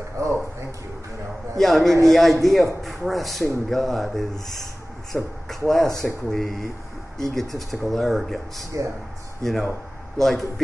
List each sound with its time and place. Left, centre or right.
0.2 s a sound: right
1.6 s a man's voice: centre
5.1 s speech: right
5.7 s speech: centre